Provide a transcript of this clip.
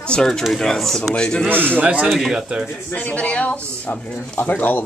Surgery done to the ladies. Nice hand you got there. Anybody else? I'm here. I think all of